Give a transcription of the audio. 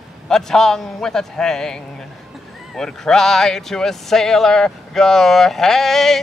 A tongue with a tang would cry to a sailor, go hang.